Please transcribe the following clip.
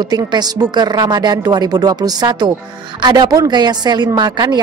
Syuting Facebooker Ramadan 2021. Adapun gaya Celine makan.